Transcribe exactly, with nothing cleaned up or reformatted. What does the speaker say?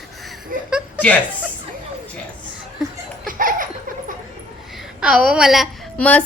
Chess chess. अहो, मला मस्त.